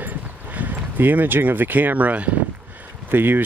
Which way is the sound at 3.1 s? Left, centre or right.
Right.